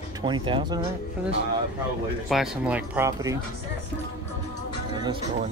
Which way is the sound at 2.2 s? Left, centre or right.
Centre.